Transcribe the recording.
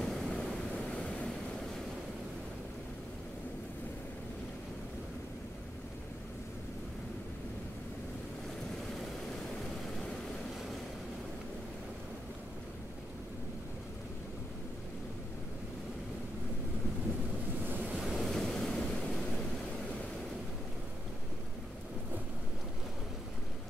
(no speech)